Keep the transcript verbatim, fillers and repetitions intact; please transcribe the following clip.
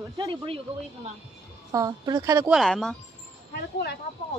这里不是有个位置吗？哦，不是开得过来吗？开得过来，它不好。